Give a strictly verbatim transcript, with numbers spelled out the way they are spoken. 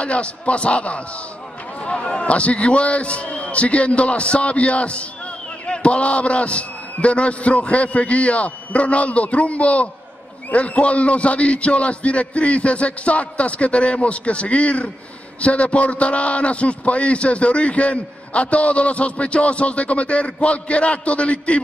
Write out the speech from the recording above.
Pasadas. Así que pues, siguiendo las sabias palabras de nuestro jefe guía Ronaldo Trumbo, el cual nos ha dicho las directrices exactas que tenemos que seguir, se deportarán a sus países de origen a todos los sospechosos de cometer cualquier acto delictivo.